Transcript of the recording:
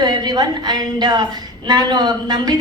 Everyone, and ನಾನು ನಂಬಿದ್ದೀನಿ.